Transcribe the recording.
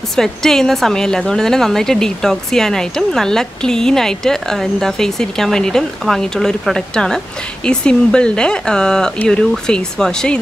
Sweat ചെയ്യുന്ന സമയമല്ല, അതുകൊണ്ട് തന്നെ നന്നായിട്ട് ഡീടോക്സ് ചെയ്യാനായിട്ടും നല്ല ക്ലീനായിട്ട് ഫേസ് ഇരിക്കാൻ വേണ്ടിയിട്ടും വാങ്ങിയിട്ടുള്ള ഒരു പ്രൊഡക്റ്റാണ് ഈ സിമ്പിളിന്റെ ഈ ഒരു ഫേസ് വാഷ്.